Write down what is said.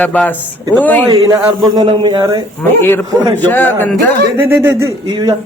Labas. Uy, Ito po ay ina-arbor na ng may-ari. May earphone siya. Joke lang. Ganda. Hindi. Iyo yan.